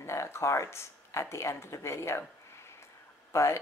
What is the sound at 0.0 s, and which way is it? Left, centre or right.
Speech, left.